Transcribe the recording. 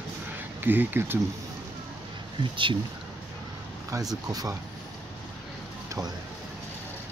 Gehäkeltem Hütchen, Reisekoffer. Toll.